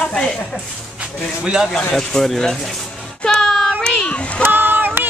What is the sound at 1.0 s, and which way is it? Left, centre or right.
Speech, centre.